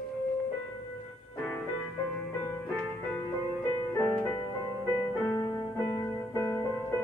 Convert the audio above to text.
(no speech)